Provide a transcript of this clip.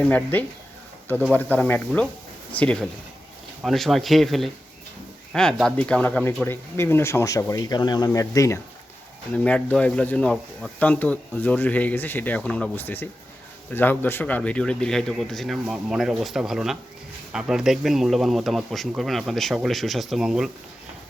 Mat দিই ততবারে তারা ম্যাটগুলো ছিঁড়ে ফেলে, অনেক সময় খেয়ে ফেলে, হ্যাঁ, দাঁত দিয়ে কামড়াকামড়ি করে বিভিন্ন সমস্যা করে। এই কারণে আমরা ম্যাট দিই না। কিন্তু ম্যাট দেওয়া এগুলোর জন্য অত্যন্ত জরুরি হয়ে গেছে, সেটা এখন আমরা বুঝতেছি। তো যাই হোক দর্শক, আর ভিডিওটি দীর্ঘায়িত করতেছি না, মনের অবস্থা ভালো না। আপনারা দেখবেন, মূল্যবান মতামত পোষণ করবেন। আপনাদের সকলের সুস্বাস্থ্য মঙ্গল।